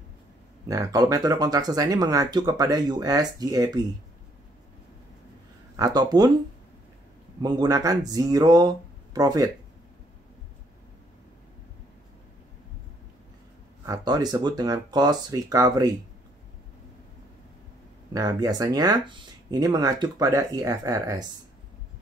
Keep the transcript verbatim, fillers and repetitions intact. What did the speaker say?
Nah, kalau metode kontrak selesai ini mengacu kepada U S G A P. Ataupun menggunakan zero profit. Atau disebut dengan cost recovery. Nah, biasanya ini mengacu kepada I F R S.